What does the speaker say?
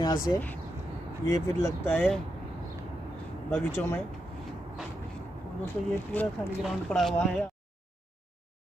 यहाँ से ये फिर लगता है बगीचों में। तो दोस्तों ये पूरा खाली ग्राउंड पड़ा हुआ है।